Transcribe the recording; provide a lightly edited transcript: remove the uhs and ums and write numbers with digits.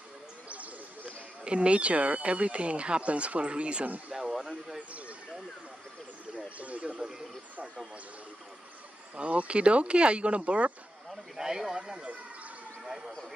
In nature, everything happens for a reason. Okie dokie, are you going to burp?